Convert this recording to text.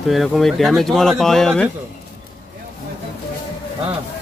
তো এরকম এই ড্যামেজ মালও পাওয়া যাবে। হ্যাঁ।